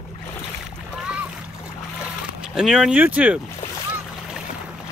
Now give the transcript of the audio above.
And you're on YouTube.